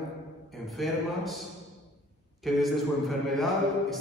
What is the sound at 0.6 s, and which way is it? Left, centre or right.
Speech, centre.